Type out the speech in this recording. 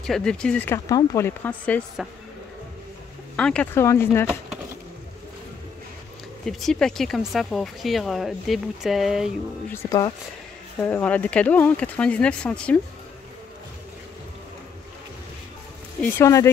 Des petits escarpins pour les princesses. 1,99 €. Des petits paquets comme ça pour offrir des bouteilles ou je sais pas. Voilà, des cadeaux, hein, 99 centimes. Et ici on a des